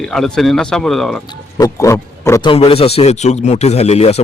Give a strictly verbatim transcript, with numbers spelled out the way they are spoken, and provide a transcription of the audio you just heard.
अडचणींना सामोरं जावं लागतं. हो, क- प्रथम वेळेस अशी हे चूक मोठी झालेली असं.